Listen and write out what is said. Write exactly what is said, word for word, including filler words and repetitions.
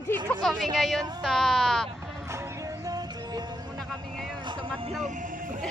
Dito kami ngayon sa... Dito muna kami ngayon sa Matnog.